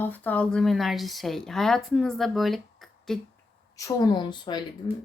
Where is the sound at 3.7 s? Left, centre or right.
Centre.